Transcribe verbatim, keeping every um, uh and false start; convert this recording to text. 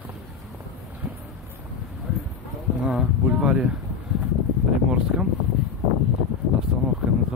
На бульваре Приморском. Остановка называется.